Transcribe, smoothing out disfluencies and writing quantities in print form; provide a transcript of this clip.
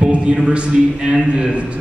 Both the university and the